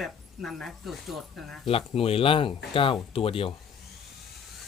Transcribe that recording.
แบบนั้นนะโจดๆนะ หลักหน่วยล่าง 9 ตัวเดียว